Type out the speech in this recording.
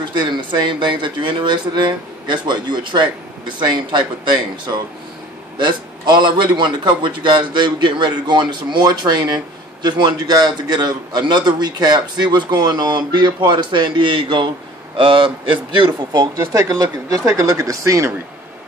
Interested in the same things that you're interested in, guess what? You attract the same type of thing. So that's all I really wanted to cover with you guys today. We're getting ready to go into some more training. Just wanted you guys to get another recap, see what's going on, be a part of San Diego. It's beautiful, folks. Just take a look at the scenery.